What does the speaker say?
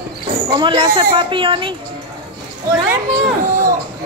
¿Cómo le hace papi, Johnny? Hola, amigo.